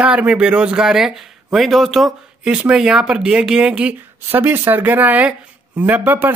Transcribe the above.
बिहार में बेरोजगार है। वहीं दोस्तों इसमें यहाँ पर दिए गए हैं कि सभी सरगना है 90।